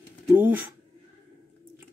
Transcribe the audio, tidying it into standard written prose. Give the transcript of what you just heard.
Proof.